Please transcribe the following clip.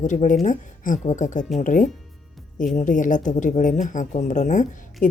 ತೊಗರಿಬೇಳೆನ ಹಾಕ್ಬೇಕಾಕತ್ ನೋಡ್ರಿ. ಈಗ ನೋಡಿರಿ, ಎಲ್ಲ ತೊಗರಿಬೇಳೆನ ಹಾಕೊಂಬಿಡೋಣ.